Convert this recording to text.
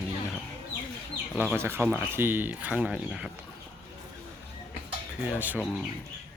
นี้นะครับ เราก็จะเข้ามาที่ข้างในนะครับ เพื่อชม